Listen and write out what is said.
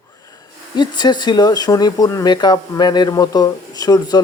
ইচ্ছে ছিল সুনিপুণ মেকআপ ম্যানের মতো সূর্য।